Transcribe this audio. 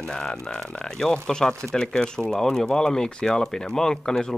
Nämä johtosatsit, eli jos sulla on jo valmiiksi Alpinen mankka, niin sulla